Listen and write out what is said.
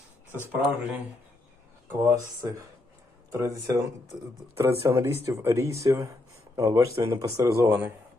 Це справжній квас цих традиціоналістів, арійців. От, бачите, він не пастеризований.